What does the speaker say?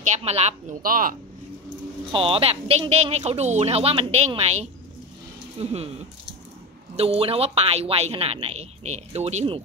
แก๊ปมารับหนูก็ ขอแบบเด้งๆให้เขาดูนะคะว่ามันเด้งไหม ดูนะว่าปลายไวขนาดไหนนี่ดูที่หนู